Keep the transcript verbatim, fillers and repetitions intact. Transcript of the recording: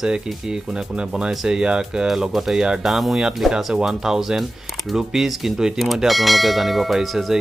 কি কি কোনে কোনে বনাইছে ইয়াক, লগতে ইয়াৰ দামো ইয়াত লিখা আছে one thousand rupees. কিন্তু ইতিমধ্যে আপোনালোকে জানিব পাৰিছে যে।